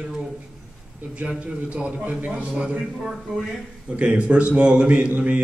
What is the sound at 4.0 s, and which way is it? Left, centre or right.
A man's voice, right.